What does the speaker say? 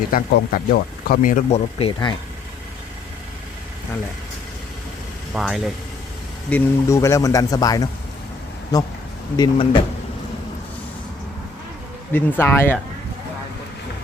ติดตั้งกองตัดยอดเขามีรถบดรถเกรดให้ นั่นแหละ บายเลย ดินดูไปแล้วมันดันสบายเนาะ เนาะดินมันแบบ ดินทรายอะ่ะ